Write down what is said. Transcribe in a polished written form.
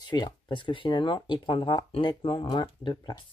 Celui-là, parce que finalement, il prendra nettement moins de place.